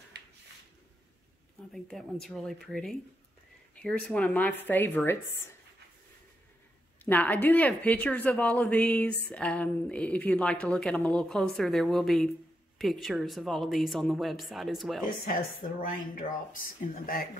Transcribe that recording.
I think that one's really pretty. Here's one of my favorites. Now, I do have pictures of all of these. If you'd like to look at them a little closer, there will be pictures of all of these on the website as well. This has the raindrops in the background.